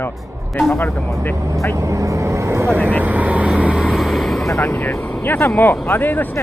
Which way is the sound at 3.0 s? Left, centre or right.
Right.